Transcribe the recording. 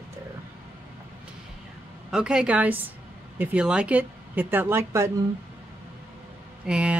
There. Okay, guys, if you like it, hit that like button. And